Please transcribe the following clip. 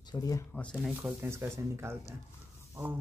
छोड़िए, ऐसे नहीं खोलते हैं इसको, ऐसे निकालते हैं। और।